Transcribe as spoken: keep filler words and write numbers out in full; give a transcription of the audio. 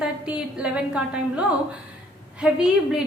Thirty లెవెన్కి ఆ టైంలో హెవీ బ్లీడింగ్.